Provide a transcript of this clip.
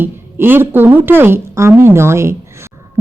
এর কোনোটাই আমি নয়।